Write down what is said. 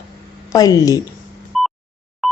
പല്ലി.